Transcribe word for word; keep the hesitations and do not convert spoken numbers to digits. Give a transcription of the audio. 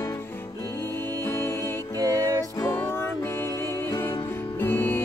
He cares for me. He